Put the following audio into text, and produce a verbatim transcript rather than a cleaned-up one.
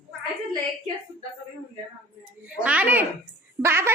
त्याच्यातलं एक केस सुद्धा कमी होऊन देणार नाही. आणि बाबा.